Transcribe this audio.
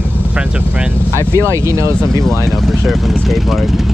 Friends of friends. I feel like he knows some people I know for sure from the skate park.